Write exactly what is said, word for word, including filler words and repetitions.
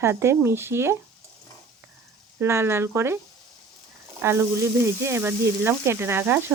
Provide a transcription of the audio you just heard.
সাথে মিশিয়ে লাল লাল করে আলুগুলি ভেজে এবার দিয়ে দিলাম কেটে রাখা।